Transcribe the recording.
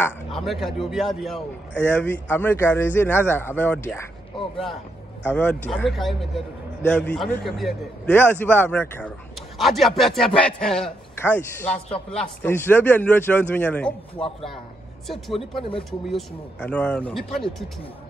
America de obi adeɛ o. Ɛyɛ bi America de sɛ na asa abɛyɛ ɔdea. Oh bra. Abɛyɛ ɔdea. America yɛ mɛ dɛ dodo. Dabi. America bi yɛ dɛ. De yɛ asi ba America no. Adeɛ pɛtɛ pɛtɛ. Kaish. Last stop, last stop. Nhyira bi a nnuro kyerɛ ntumi nyɛ ne. Ɔboa koraa. Sɛ tuo nipa na mɛtuo mu yɛ sum. Ɛno ano no. Nipa na etutuo.